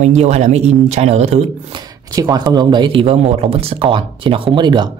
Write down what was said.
Bao nhiêu hay là made in China các thứ. Chứ còn không giống đấy thì version 1 nó vẫn sẽ còn chứ nó không mất đi được.